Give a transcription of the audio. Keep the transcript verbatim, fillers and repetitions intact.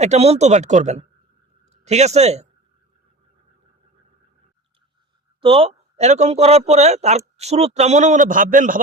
একটা মন্ত্র পাঠ করবেন, ঠিক আছে? তো এরকম করার পরে তার সুরতটা মনে মনে ভাববেন, ভাবা।